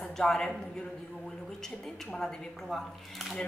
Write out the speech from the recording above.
Assaggiare, non glielo dico quello che c'è dentro, ma la deve provare. Alle